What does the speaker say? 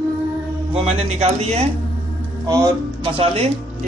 वो मैंने निकाल दिए हैं और मसाले।